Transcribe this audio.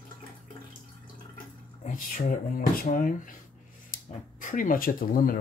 Let's try it one more time. I'm pretty much at the limit.